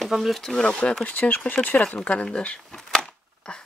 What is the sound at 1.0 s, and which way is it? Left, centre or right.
Speech, left.